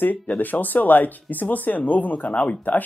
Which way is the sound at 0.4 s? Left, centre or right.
Left.